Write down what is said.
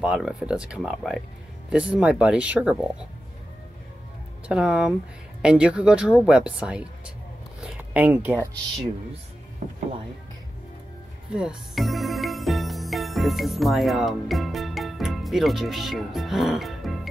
Bottom if it doesn't come out right. This is my buddy Sugar Bowl. Ta-da! And you could go to her website and get shoes like this. This is my Beetlejuice shoes.